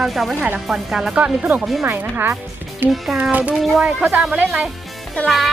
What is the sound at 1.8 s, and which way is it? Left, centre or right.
Speech, right.